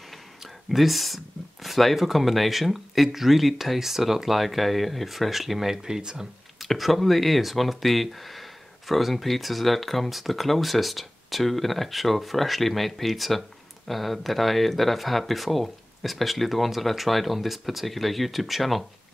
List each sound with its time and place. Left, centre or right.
0.4 s speech: centre
6.6 s speech: centre